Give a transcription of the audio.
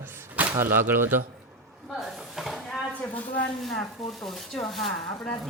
હાલો, આગળ વધો. બસ, અને આ છે ભગવાનના ફોટો. જો, હા, આપણા.